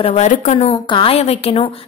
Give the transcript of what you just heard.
அப்புறம் வறுக்கணும், காய வைக்கணும்.